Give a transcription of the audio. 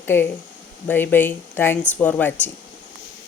Okay, bye bye. Thanks for watching.